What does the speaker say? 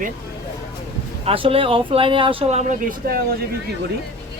আসলে অফলাইনে আসলে আমরা বেশি টাকা গজে বিক্রি করি।